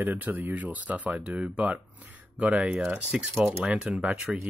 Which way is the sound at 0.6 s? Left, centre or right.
Right.